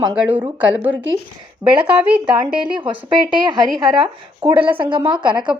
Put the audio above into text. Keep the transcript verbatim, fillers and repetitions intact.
Mangaluru, Kalaburagi, Belagavi, Dandeli, Hosapete, Harihara, Kudalasangama, Kanaka.